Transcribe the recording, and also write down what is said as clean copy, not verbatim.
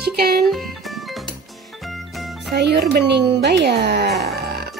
Chicken sayur bening bayam.